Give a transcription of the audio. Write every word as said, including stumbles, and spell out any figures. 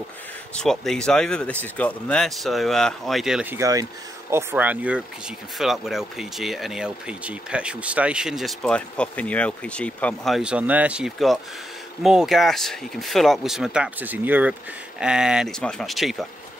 Swap these over, but this has got them there, so uh, ideal if you're going off around Europe, because you can fill up with L P G at any L P G petrol station just by popping your L P G pump hose on there. So you've got more gas, you can fill up with some adapters in Europe, and it's much, much cheaper.